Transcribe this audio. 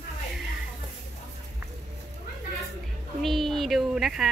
นี่ดูนะคะ